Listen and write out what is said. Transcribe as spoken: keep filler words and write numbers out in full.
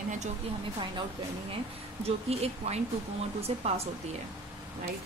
है जो कि हमें फाइंड आउट करनी है, जो कि एक point two comma two से पास होती है, राइट।